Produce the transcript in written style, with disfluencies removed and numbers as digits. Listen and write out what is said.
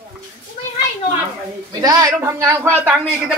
กูไม่ให้นอน ไม่ได้ต้องทำงานค่อยเอาตังค์นี่จะ